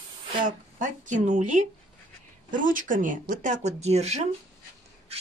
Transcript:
Так, оттянули. Ручками вот так вот держим.